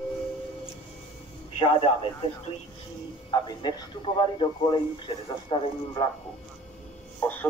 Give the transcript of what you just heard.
Žádáme cestující, aby nevstupovali do kolejí před zastavením vlaku.